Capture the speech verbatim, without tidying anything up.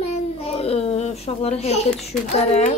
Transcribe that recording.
Ee, uşaqları həyətə düşürdərəm.